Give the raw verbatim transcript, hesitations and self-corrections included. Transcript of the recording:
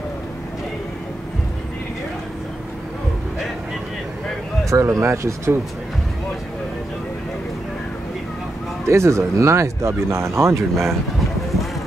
Trailer matches too. This is a nice W nine hundred, man.